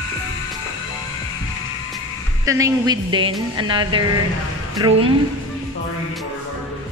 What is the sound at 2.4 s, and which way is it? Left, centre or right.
Speech, centre.